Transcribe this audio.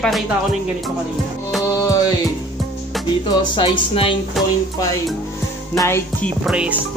Pakita ko na yung ganito kanina. Oy! Dito, size 9.5 Nike Presto.